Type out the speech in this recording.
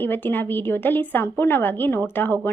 ಇವತ್ತಿನ ವಿಡಿಯೋದಲ್ಲಿ ಸಂಪೂರ್ಣವಾಗಿ ನೋಡ್ತಾ ಹೋಗೋಣ.